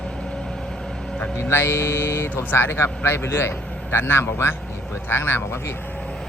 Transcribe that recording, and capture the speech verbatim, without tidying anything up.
ตักดินไล่ถมสระด้วยครับไล่ไปเรื่อยดันน้ำออกมานี่เปิดทางน้ำออกมาพี่